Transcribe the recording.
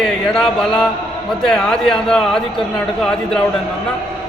ಎಡ ಬಲ ಮತ್ತು ಆದಿ ಆಂಧ್ರ, ಆದಿ ಕರ್ನಾಟಕ, ಆದಿ ದ್ರಾವಿಡನನ್ನು.